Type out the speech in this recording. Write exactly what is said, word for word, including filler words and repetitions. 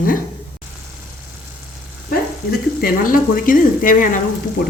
இப்போ இதுக்கு தே நல்லா கொதிக்குது. இதுக்கு தேவையான அளவு உப்பு போட்டு.